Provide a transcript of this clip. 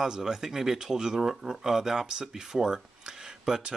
Positive. I think maybe I told you the opposite before, but